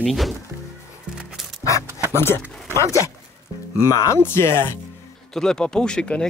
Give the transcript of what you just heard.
Mám tě, mám tě, mám tě. Tohle je papoušek a ne.